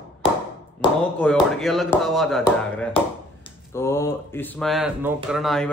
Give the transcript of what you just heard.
नोक होए ओड़ की अलग आवाज आ जाया करे। तो इसमें नोक करना आई।